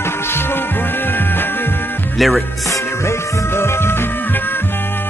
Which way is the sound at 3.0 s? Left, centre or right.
Left.